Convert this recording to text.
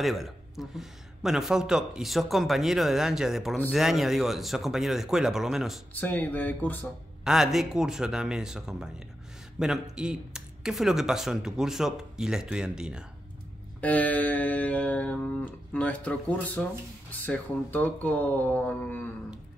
Arévalo. Bueno, Fausto, y sos compañero de Danya, de por lo menos de Daña, digo, sos compañero de escuela por lo menos. Sí, de curso. Ah, de curso también sos compañero. Bueno, ¿y qué fue lo que pasó en tu curso y la estudiantina? Nuestro curso se juntó con